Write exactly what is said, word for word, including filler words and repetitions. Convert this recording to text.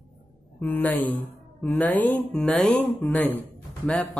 नहीं नहीं नहीं नहीं, मैं।